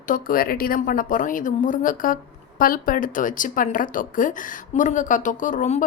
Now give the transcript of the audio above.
தொக்கு வெரைட்டி தான் பண்ண போகிறோம். இது முருங்கைக்காய் பல்ப் எடுத்து வச்சு பண்ணுற தொக்கு. முருங்கைக்காய் தொக்கு ரொம்ப.